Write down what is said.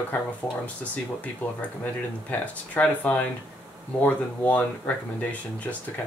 Karma forums to see what people have recommended in the past. Try to find more than one recommendation just to kind